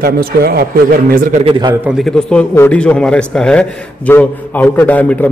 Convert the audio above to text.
मैं उसको आपको एक बार मेजर करके दिखा देता हूँ। देखिए दोस्तों, ओडी जो हमारा इसका है, जो आउटर डायमीटर।